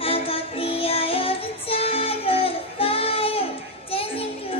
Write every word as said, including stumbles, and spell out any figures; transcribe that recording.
I got the eye of the tiger, the fire, dancing through.